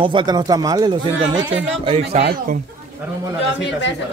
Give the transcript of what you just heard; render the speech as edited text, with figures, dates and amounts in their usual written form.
No faltan los tamales, lo siento mucho. Exacto. Yo mil veces.